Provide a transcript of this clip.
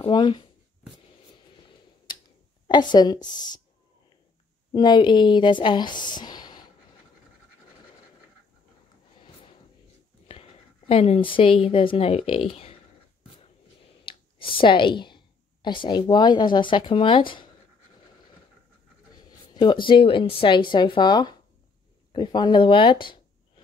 One. Essence. No E, there's S. N and C, there's no E. Say. S-A-Y, that's our second word. We've got zoo and say so far. Can we find another word?